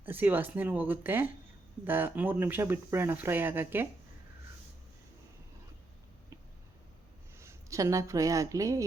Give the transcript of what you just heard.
ಹಸಿ ವಾಸನೆನೂ ಹೋಗುತ್ತೆ. 3 ನಿಮಿಷ ಬಿಟ್ಬಿಡೋಣ ಫ್ರೈ ಆಗೋಕ್ಕೆ. ಚೆನ್ನಾಗಿ ಫ್ರೈ ಆಗಲಿ.